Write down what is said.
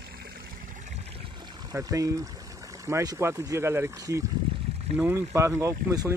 Já tem mais de 4 dias, galera, que não limpava igual começou a limpar.